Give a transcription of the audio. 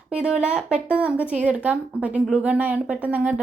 അപ്പോൾ ഇതുപോലെ പെട്ടെന്ന് നമുക്ക് ചെയ്തെടുക്കാൻ പറ്റും. ഗ്ലൂ ഗണ്ണായതുകൊണ്ട് പെട്ടെന്ന് അങ്ങ്.